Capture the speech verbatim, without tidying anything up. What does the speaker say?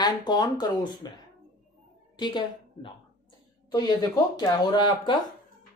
Cone crore में, ठीक है ना। तो ये देखो क्या हो रहा है आपका।